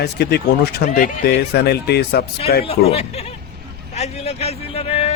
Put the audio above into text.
সাংস্কৃতিক অনুষ্ঠান দেখতে চ্যানেলটি সাবস্ক্রাইব করুন। খাইছিল খাইছিল রে।